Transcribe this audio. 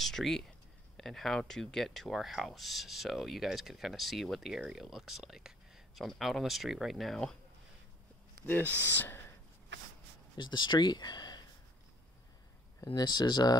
Street and how to get to our house so you guys can kind of see what the area looks like. So I'm out on the street right now. This is the street, and this is